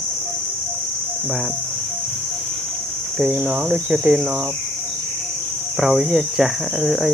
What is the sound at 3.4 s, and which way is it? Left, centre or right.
Speech, centre.